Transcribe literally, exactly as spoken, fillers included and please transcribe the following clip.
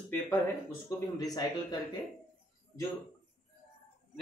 Paper है उसको भी हम रिसाइकल करके जो।